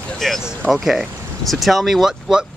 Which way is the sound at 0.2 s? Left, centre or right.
Centre.